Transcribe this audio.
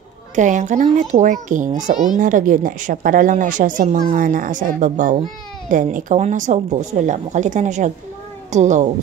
Kaya ang kanang networking, sa una ra gyud na siya, para lang na siya sa mga naa sa ibabaw. Then ikaw ang nasa ubos, wala mo kalit na siya close.